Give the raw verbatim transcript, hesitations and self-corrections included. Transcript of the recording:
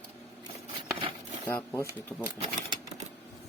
Tapos, ito pa po.